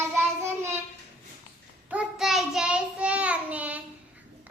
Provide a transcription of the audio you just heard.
છે ને ભટાઈ જાય છે અને.